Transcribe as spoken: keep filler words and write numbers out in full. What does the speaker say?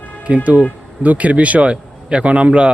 কিন্তু দুঃখের বিষয়, এখন আমরা।